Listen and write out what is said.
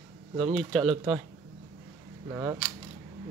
Giống như trợ lực thôi. Đó.